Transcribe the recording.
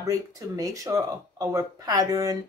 To make sure our pattern